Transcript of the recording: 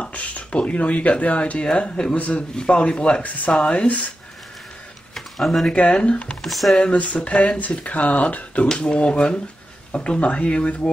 But you know, you get the idea. It was a valuable exercise. And then again, the same as the painted card that was woven, I've done that here with